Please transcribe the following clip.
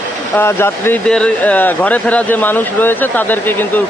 যাত্রীদের ঘরে ফেরা যে মানুষ রয়েছে তাদেরকে কিন্তু।